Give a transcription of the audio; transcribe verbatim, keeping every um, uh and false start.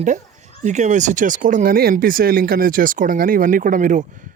అంటే ఈకేవైసీ చేసుకోవడం కానీ, ఎన్పిసిఐ లింక్ అనేది చేసుకోవడం కానీ, ఇవన్నీ కూడా మీరు.